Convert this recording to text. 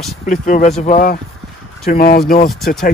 Blithfield Reservoir, 2 miles north to